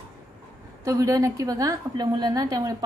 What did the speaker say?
तो व्हिडिओ नक्की बघा. आपल्या मुलांना त्यामुळे.